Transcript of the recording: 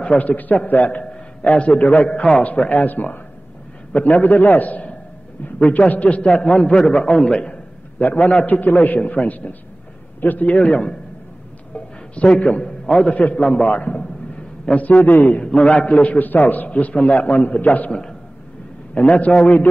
For us to accept that as a direct cause for asthma. But nevertheless, we adjust just that one vertebra only, that one articulation, for instance, just the ilium, sacrum, or the fifth lumbar, and see the miraculous results just from that one adjustment. And that's all we do.